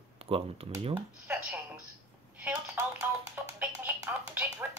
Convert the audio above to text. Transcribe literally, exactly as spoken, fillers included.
Главното меню. Settings. Field Alt Alt B U R G.